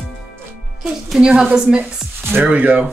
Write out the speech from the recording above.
Can you help us mix? There we go.